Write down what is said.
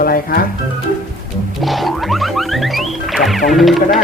อะไรคะ จับสองมือก็ได้